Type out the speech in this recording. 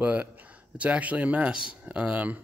But it's actually a mess.